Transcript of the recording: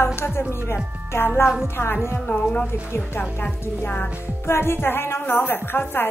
เราก็จะมีแบบการเล่านิทานให้น้องๆเนาะเกี่ยวกับการกินยา เพื่อที่จะให้น้องๆแบบเข้าใจ